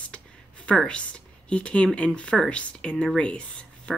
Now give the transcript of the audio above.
First. He came in first in the race.